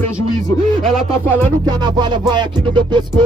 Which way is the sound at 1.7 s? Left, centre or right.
Centre.